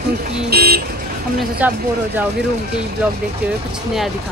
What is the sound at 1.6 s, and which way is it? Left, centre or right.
Speech, centre.